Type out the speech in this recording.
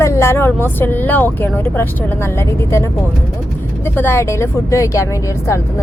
എല്ലാവരും ഓൾമോസ്റ്റ് എല്ലാം ഓക്കെയാണ്, ഒരു പ്രശ്നമില്ല, നല്ല രീതിയിൽ തന്നെ പോകുന്നുണ്ട്. ഇതിപ്പോൾ ഇതാ ഇടയിൽ ഫുഡ് കഴിക്കാൻ വേണ്ടി ഒരു സ്ഥലത്ത്.